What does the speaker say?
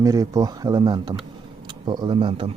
Міряю по елементам. По елементам.